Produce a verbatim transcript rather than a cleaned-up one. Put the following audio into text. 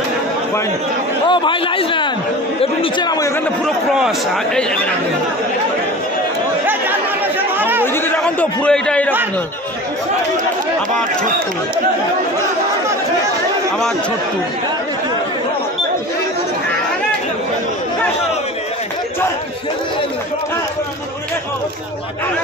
ও ভাই লাইসম্যান একটু নিচে নামো, এখানে পুরো ক্রস। এই ওইদিকে যখন তো পুরো এইটা এইরকম। আবার ছোট্ট, আবার ছোট্ট।